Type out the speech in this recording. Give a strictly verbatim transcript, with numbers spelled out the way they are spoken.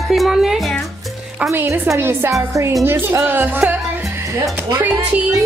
Cream on there? Yeah. I mean, it's not even sour cream. It's uh yep, cream cheese.